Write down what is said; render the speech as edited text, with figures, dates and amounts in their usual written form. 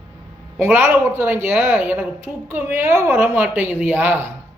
உங்களால் ஒருத்தர் இங்கே எனக்கு தூக்கமே வர மாட்டேங்குதுயா.